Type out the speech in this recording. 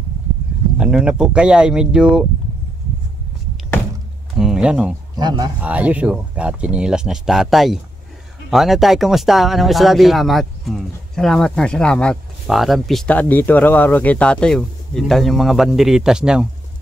Ano na po kaya, eh, medyo... Yan oh. Tama. Ayos oh. Katinilas na si tatay. Ano tay, kumusta? Ano masasabi? Salamat. Salamat na salamat. Parang pista dito araw-araw kay tatay oh. Kita yung mga banderitas niya oh.